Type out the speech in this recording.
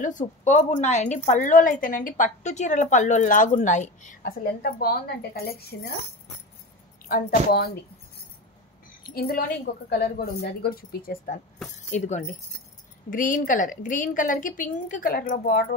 Superb ఉన్నాయండి. పల్లోలు అయితేనండి పట్టు చీరల పల్లోలు లాగున్నాయి. అసలు ఎంత బాగుందంటే కలెక్షన్ అంత బాగుంది. ఇందులోనే ఇంకొక కలర్ కూడా ఉంది, అది కూడా చూపించేస్తాను. ఇదిగోండి green colour, green కలర్కి పింక్ కలర్లో బార్డర్.